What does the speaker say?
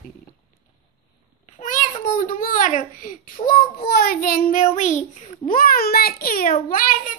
Plants lose water, 12 floors in their leaves. Warm wet air rises.